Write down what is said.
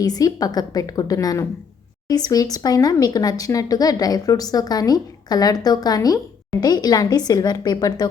తీసి పక్కకు పెట్టుకుంటున్నాను. ఈ స్వీట్స్ పైన మీకు నచ్చినట్టుగా డ్రై ఫ్రూట్స్తో కానీ, కలర్తో కానీ, అంటే ఇలాంటి సిల్వర్ పేపర్తో.